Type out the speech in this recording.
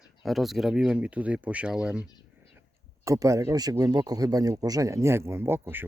Rozgrabiłem i tutaj posiałem koperek. On się głęboko chyba nie ukorzenia. Nie, głęboko się.